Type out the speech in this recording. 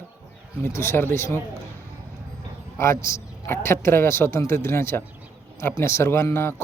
मी तुषार देशमुख. आज 78व्या स्वातंत्र्य दिनाच्या आपल्या सर्वांना.